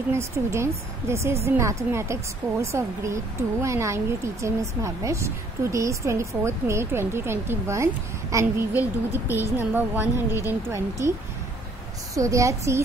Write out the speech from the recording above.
My students, this is the mathematics course of grade 2 and I am your teacher Miss Mahvish. Today is 24th May 2021 and we will do the page number 120. So there are three